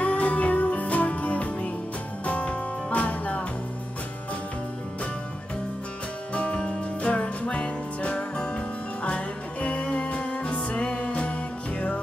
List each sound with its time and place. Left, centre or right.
0.0 s music: left
6.3 s music: left
8.2 s music: centre
8.5 s music: left